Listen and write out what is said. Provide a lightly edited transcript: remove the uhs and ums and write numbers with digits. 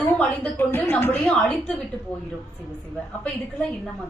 அழிந்து கொண்டு நம்மளையும் அழித்து விட்டு போயிரும். சிவ சிவ. அப்ப இதுக்கெல்லாம் என்னமா?